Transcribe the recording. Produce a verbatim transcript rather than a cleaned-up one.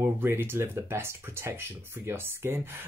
Will really deliver the best protection for your skin.